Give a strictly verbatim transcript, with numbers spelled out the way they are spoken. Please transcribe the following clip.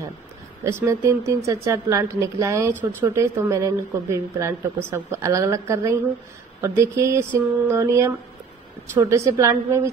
तो इसमें तीन तीन चार चार प्लांट निकले आए हैं छोटे छोटे, तो मैंने इनको बेबी प्लांटों को सबको अलग अलग कर रही हूँ। और देखिए ये सिंगोनियम छोटे से प्लांट में भी।